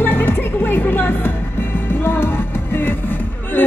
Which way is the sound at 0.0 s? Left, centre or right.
Left.